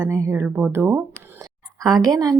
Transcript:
ಹೇಳ್ಬೋದು. ಹಾಗೆ ನಾನು.